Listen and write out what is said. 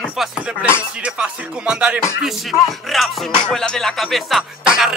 Muy fácil de predecir, es fácil como andar en bici. Rap si me vuela de la cabeza, te agarra.